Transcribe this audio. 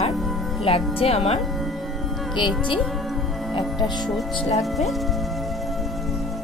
আর লাগছে আমার কেচি, একটা সূচ লাগবে।